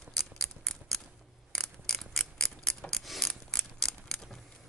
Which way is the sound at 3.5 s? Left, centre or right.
Centre.